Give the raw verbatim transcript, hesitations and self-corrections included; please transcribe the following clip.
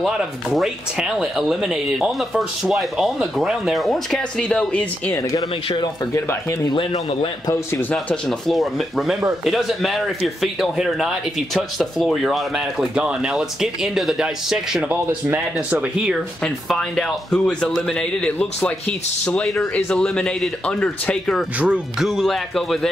Lot of great talent eliminated on the first swipe on the ground there. Orange Cassidy, though, is in. I gotta make sure I don't forget about him. He landed on the lamppost. He was not touching the floor. Remember, it doesn't matter if your feet don't hit or not. If you touch the floor, you're automatically gone. Now, let's get into the dissection of all this madness over here and find out who is eliminated. It looks like Heath Slater is eliminated. Undertaker, Drew Gulak over there.